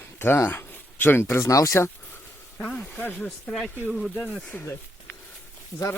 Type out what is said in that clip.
Та. Що він признався? Так, каже, з третьої години сидить. Зараз.